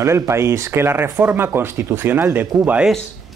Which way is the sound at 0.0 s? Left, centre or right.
Right.